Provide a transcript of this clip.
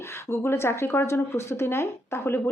গুগলে চাকরি করার জন্য প্রস্তুতি নেয়, তাহলে।